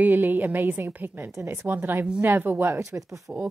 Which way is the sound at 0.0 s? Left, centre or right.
Right.